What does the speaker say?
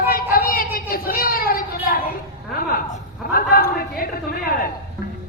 தமிழகத்துக்கு சுயவர் சொன்னார்கள். ஆமா, அவன்தான் உனக்கு ஏற்ற துணையாளர்.